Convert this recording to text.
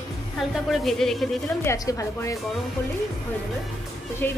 হালকা করে ভেজে রেখে দিয়েছিলাম যে আজকে ভালো করে গরম করলেই হয়ে যাবে। তো সেই।